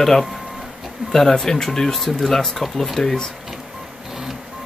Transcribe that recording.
Setup that I've introduced in the last couple of days.